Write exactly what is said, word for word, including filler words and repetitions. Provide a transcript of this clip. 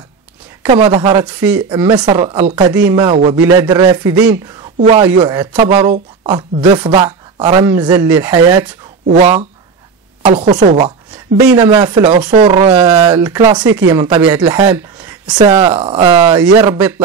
كما ظهرت في مصر القديمة وبلاد الرافدين، ويعتبر الضفدع رمزا للحياة والخصوبة. بينما في العصور الكلاسيكية من طبيعة الحال سيربط.